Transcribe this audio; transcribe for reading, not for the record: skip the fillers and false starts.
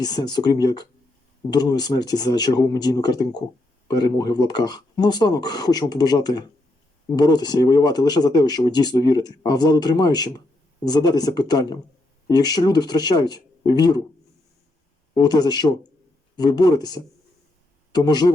Сенс, окрім як дурної смерті за чергову медійну картинку перемоги в лапках. Наостанок хочемо побажати боротися і воювати лише за те, у що ви дійсно вірите, а владу тримаючим задатися питанням: якщо люди втрачають віру у те, за що ви боретеся, то можливо.